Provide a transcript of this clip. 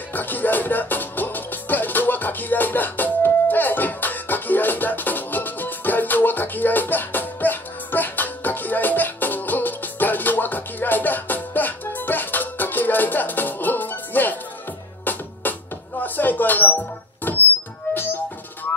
Cocky rider, girl you a cocky rider. Hey, cocky rider, girl you a cocky rider. Cocky rider, girl you a cocky rider. Cocky rider, yeah. No, I say going on.